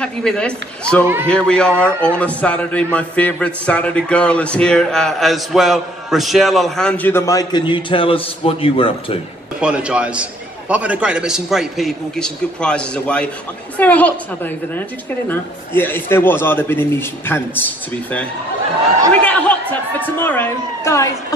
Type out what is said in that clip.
Have you with us. So here we are on a Saturday. My favourite Saturday girl is here as well. Rochelle, I'll hand you the mic and you tell us what you were up to. Apologise. But I've had a great, I met some great people, give some good prizes away. Is there a hot tub over there? Did you get in that? Yeah, if there was, I'd have been in my pants, to be fair. Can we get a hot tub for tomorrow? Guys.